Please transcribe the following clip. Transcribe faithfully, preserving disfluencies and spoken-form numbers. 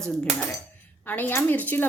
भाजून घेणार आहे. आणि या मिरचीला.